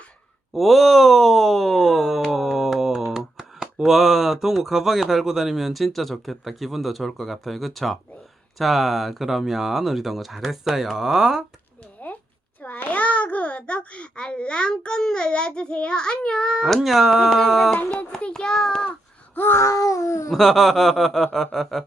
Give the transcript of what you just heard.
오! 와, 동우 가방에 달고 다니면 진짜 좋겠다. 기분도 좋을 것 같아요. 그쵸? 네. 자, 그러면 우리 동우 잘했어요. 네. 좋아요, 구독, 알람 꼭 눌러주세요. 안녕. 안녕. 댓글도 남겨주세요.